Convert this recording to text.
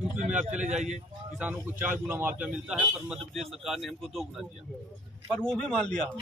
UP में आप चले जाइए, किसानों को 4 गुना मुआवजा मिलता है, पर मध्य प्रदेश सरकार ने हमको 2 गुना दिया, पर वो भी मान लिया।